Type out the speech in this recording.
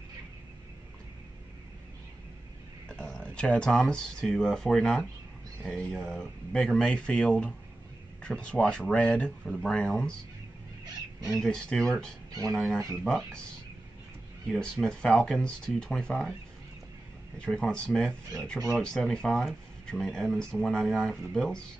Chad Thomas to 49. A Baker Mayfield triple swash red for the Browns. MJ Stewart to 199 for the Bucks. Ito Smith Falcons to 25. A Tre'Quan Smith triple relic 75. Tremaine Edmunds to 199 for the Bills.